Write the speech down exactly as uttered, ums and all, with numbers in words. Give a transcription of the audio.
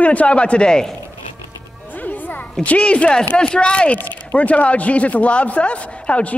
We going to talk about today? Jesus. Jesus, that's right. We're going to talk about how Jesus loves us, how Jesus